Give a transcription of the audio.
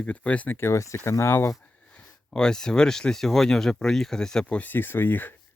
Підписники, гості каналу. Ось вирішили сьогодні вже проїхатися по всіх своїх.